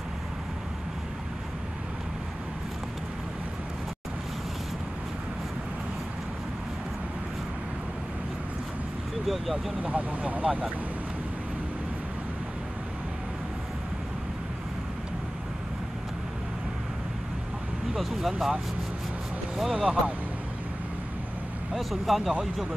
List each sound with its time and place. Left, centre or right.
9.8 s speech: right
17.9 s speech: centre
19.7 s speech: right
21.7 s speech: centre